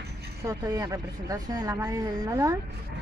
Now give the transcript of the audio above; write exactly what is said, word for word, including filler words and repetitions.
Yo estoy en representación de las Madres del Dolor.